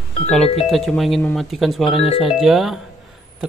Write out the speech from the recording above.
Kalau kita cuma ingin mematikan suaranya saja,